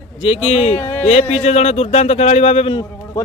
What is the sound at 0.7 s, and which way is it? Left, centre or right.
Speech, centre.